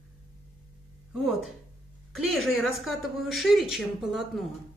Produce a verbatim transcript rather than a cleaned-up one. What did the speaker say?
Вот. Клей же я раскатываю шире, чем полотно.